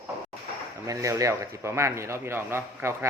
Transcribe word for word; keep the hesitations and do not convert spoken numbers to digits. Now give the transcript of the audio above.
แม่นเร็วๆก็สิประมาณนี้เนาะพี่น้องเนาะคร่าวๆ